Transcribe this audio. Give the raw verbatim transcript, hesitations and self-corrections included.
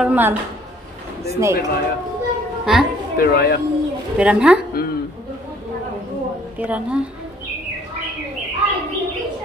Normal snake. Piranha. Huh? Piranha. Piranha? Mm. Piranha.